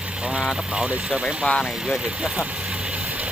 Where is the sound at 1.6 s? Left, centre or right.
Centre.